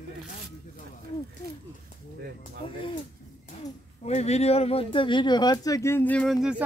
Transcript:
ওই ভিডিওর মধ্যে ভিডিও হচ্ছে গেঞ্জি মঞ্জি।